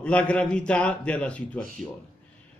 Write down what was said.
La gravità della situazione.